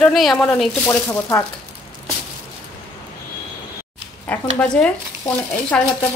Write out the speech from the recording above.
নেই, আমারও নেই, একটু পরে খাবো, থাক। এখন বাজে এই 7:30।